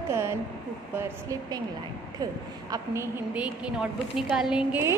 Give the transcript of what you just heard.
कल ऊपर sleeping line ठ। अपनी हिंदी की नोटबुक निकालेंगे।